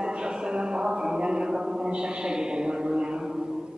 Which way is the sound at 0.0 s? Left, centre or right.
Right.